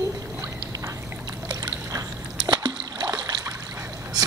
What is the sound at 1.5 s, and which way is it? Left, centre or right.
Boat, right.